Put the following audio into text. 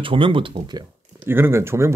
조명부터 볼게요. 이거는 그냥 조명.